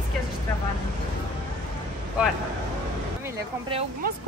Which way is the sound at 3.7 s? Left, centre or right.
Centre.